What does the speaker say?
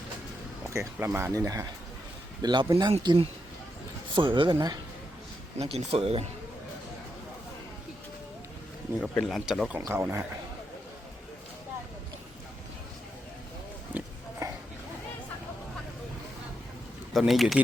โอเค ประมาณนี้นะฮะ เดี๋ยวเราไปนั่งกินเฝอกันนะ นั่งกินเฝอกัน นี่ก็เป็นร้านจอดรถของเขานะฮะ ตอนนี้อยู่ที่